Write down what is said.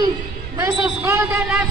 Versus Golden.